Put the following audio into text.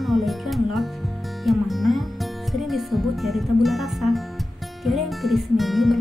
Oleh John Locke yang mana sering disebut teori tabula rasa. Teori empirisme ini.